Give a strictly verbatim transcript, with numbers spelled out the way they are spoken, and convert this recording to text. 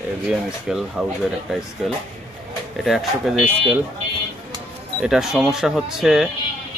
EVM scale হাউজের একটা scale, এটা একশো কেজি স্কেল। এটার সমস্যা হচ্ছে।